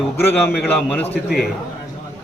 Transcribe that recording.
ಉಗ್ರಗಾಮಿಗಳ ಮನಸ್ಥಿತಿ.